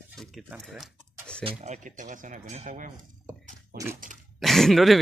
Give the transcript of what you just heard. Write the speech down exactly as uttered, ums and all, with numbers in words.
Es que tan revés. Sí. Ah, es que esta weá suena con esa weá. ¿O no? No le.